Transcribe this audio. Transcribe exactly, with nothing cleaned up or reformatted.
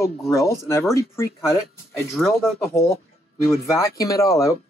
Grills, and I've already pre-cut it. I drilled out the hole. We would vacuum it all out.